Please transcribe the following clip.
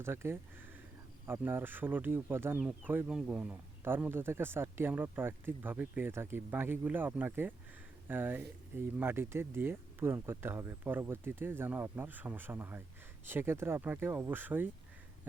থাকে আপনার 16টি উপাদান মুখ্য এবং গৌণ, তার মধ্যে থেকে 4টি আমরা প্রাকৃতিকভাবে পেয়ে থাকি, বাকিগুলো আপনাকে এই মাটিতে দিয়ে পূরণ করতে হবে পরবর্তীতে যেন আপনার সমস্যা না হয়। সেক্ষেত্রে আপনাকে অবশ্যই।